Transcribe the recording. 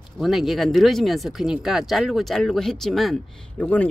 워낙 얘가 늘어지면서 크니까 자르고 자르고 했지만 요거는.